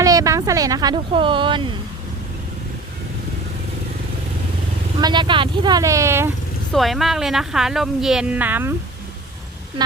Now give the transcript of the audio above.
ะเลบางเสร่นะคะทุกคน บรรยากาศที่ทะเลสวยมากเลยนะคะ ลมเย็นน้ำ